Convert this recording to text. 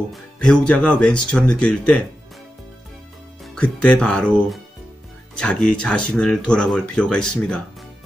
배우자가 왼수처럼 느껴질 때 그때 바로 자기 자신을 돌아볼 필요가 있습니다.